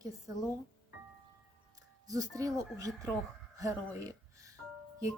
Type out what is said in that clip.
Село зустріло уже трьох героїв.